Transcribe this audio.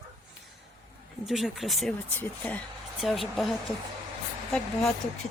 Дуже красиво цвіте. Ця вже багато, так багато квітів.